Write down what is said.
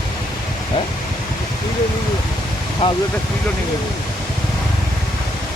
হ্যাঁ হ্যাঁ, দু একটা স্পিডও নিয়ে নেবো।